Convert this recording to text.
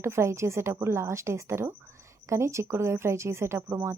Fry చేసేటప్పుడు last వేస్తారు, కానీ చిక్కుడుకాయ ఫ్రై చేసేటప్పుడు మాత్రం.